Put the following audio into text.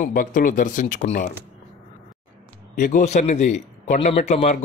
భక్తులు దర్శించుకున్నారు. ఎగువ సన్నిధి కొండమెట్ల మార్గం.